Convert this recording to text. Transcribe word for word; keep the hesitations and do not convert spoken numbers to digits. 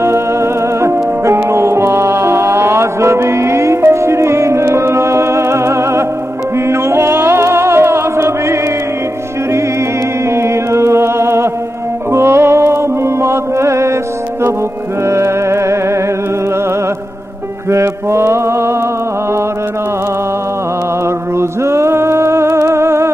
Nu vaso piccerillo, nu vaso piccerillo, comme chesta vucchella che pare una rosella.